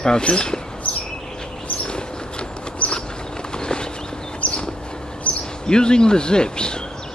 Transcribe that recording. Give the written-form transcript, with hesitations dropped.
Pouches. Using the zips.